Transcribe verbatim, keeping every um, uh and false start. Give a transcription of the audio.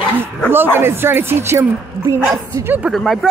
Logan is trying to teach him be nice to Jupiter, my brother.